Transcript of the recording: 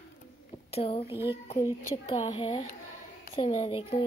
तो ये खुल चुका है। इसे मैं देखूँ।